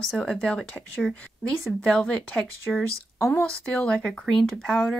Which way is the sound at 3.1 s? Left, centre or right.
Left.